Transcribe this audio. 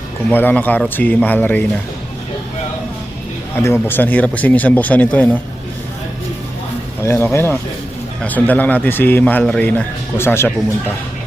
Kumuha lang ng karot si Mahal na Reyna. Hindi mabuksan. Hirap kasi minsan buksan ito eh, no? Ayan, okay na. Sundan lang natin si Mahal na Reyna kung saan siya pumunta.